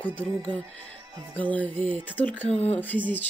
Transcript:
У друга в голове. Это только физически.